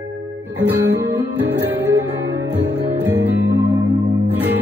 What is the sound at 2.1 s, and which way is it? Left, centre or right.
Music, right.